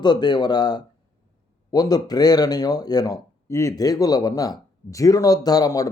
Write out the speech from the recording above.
ದೇವರ ಒಂದು ಪ್ರೇರಣೆಯೋ ಏನೋ, ಈ ದೇಗುಲವನ್ನು ಜೀರ್ಣೋದ್ಧಾರ.